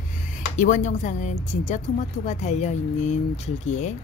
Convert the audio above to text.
이번 영상은 진짜 토마토가 달려있는 줄기에